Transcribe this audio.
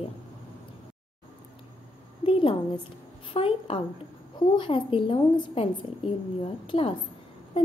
The longest. Find out who has the longest pencil in your class.